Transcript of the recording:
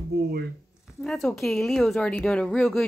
Boy. That's okay. Leo's already done a real good